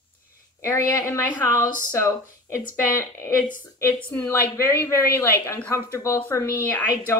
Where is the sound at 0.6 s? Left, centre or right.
Left.